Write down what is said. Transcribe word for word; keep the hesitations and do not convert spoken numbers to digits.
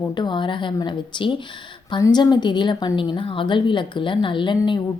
போட்டு வாராகி அம்மனை வச்சு பஞ்சமி திதியில் பண்ணிங்கன்னா அகல் விளக்கில் நல்லெண்ணெய் ஊற்றி.